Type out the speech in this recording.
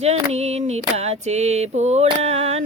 અંજનીની પાછે ભોળા.